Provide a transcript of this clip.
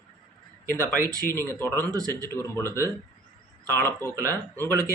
இந்த பயிற்சியை நீங்கள் தொடர்ந்து செஞ்சுட்டு வரும் பொழுது காலப்போக்கில் உங்களுக்கே.